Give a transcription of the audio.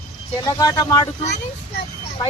చెలగాటమాడుతూ.